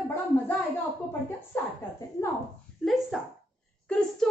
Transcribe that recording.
बड़ा मजा आएगा आपको पढ़ के। स्टार्ट करते हैं। Now let's start.